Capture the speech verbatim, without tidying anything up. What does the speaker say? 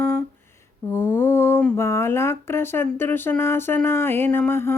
ఓం బాలాక్రసదృశనాశనాయ నమః.